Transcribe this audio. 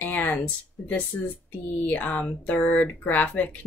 And this is the third graphic